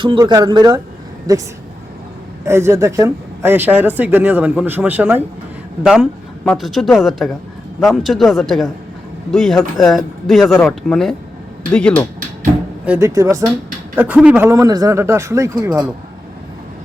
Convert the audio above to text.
সুন্দর কারেন্ট বের হয় দেখছি। এই যে দেখেন, আইএসআইয়ের আছে, নিয়ে যাবেন, কোনো সমস্যা নাই। দাম মাত্র 14,000 টাকা, দাম 14,000 টাকা। 2000 ওয়াট, মানে 2 কিলো। এই দেখতে পাচ্ছেন, খুবই ভালো মানের জেনারেটরটা, আসলেই খুবই ভালো।